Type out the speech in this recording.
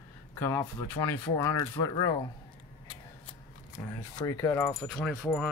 Come off of a 2,400 foot roll. And it's pre-cut off a 2,400.